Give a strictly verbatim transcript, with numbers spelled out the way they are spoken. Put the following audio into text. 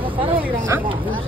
ஆ?